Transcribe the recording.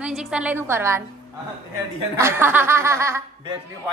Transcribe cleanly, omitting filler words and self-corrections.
Injection લઈને શું કરવાનું? ભેંસની.